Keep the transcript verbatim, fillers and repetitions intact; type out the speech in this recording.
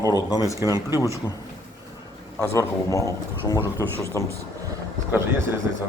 Наоборот, на низ кинемо плівочку, а зверху бумагу. Так що, може, хтось щось там скаже, є різниця.